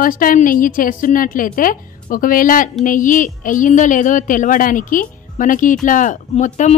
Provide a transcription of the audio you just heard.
First time నెయ్యి చేస్తున్నట్లయితే ఒకవేళ నెయ్యి అయ్యిందో లేదో తెలవడానికి మనకి ఇట్లా మొత్తం.